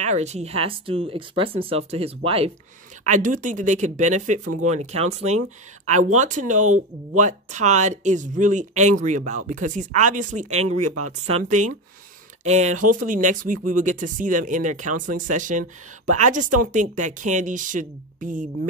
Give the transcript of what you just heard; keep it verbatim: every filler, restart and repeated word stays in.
Marriage, he has to express himself to his wife. I do think that they could benefit from going to counseling. I want to know what Todd is really angry about, because he's obviously angry about something. And hopefully next week we will get to see them in their counseling session. But I just don't think that Kandi should be